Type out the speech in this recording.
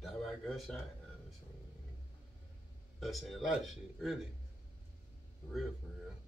Die by gunshot. I seen a lot of shit, really. For real, for real.